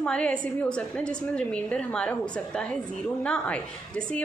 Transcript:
हमारे ऐसे भी हो सकते हैं जिसमें रिमाइंडर हमारा हो सकता है 0 ना आए। जैसे ये